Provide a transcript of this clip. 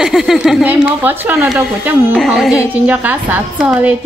Mẹ mua có cho nó đâu của cha mua họ thì chính cho cá sả cho đi.